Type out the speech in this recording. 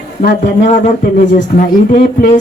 నా ధన్యవాదాలు తెలియజేస్తున్నా. ఇదే ప్లేస్.